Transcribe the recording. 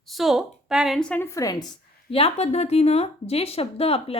So parents and friends, या पद्धतीनं जे शब्द आपल्या.